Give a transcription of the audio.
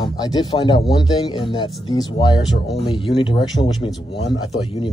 I did find out one thing, and that's these wires are only unidirectional, which means one. I thought uni